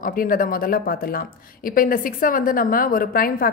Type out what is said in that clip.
அப்படின்றத முதல்ல பார்த்துடலாம். இப்போ இந்த 6ஐ வந்து நம்ம ஒரு ப்ரைம்.